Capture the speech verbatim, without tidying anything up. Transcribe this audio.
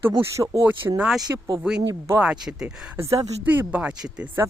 Тому що очі наші повинні бачити, завжди бачити, завжди.